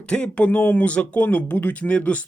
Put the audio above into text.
Ти по новому закону будуть недоступні.